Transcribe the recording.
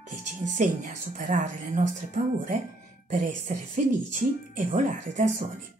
che ci insegna a superare le nostre paure per essere felici e volare da soli.